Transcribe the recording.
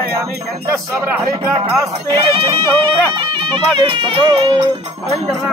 గంధస్వర హరిద్ర కాశ్మీర సింధూర ఉపదిష్టతో అలంకరణ.